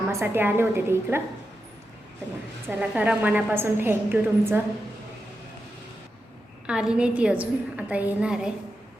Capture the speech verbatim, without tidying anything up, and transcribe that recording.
कामासाठी आले होते ते इकडं. तर मग चला, खरं मनापासून thank you तुमचं. आली नाही ती अजून, आता येणार आहे.